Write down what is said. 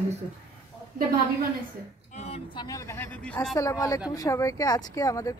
এটা ভাবি বানাইছে। আসসালামু আলাইকুম সবাইকে। আজকে আমাদের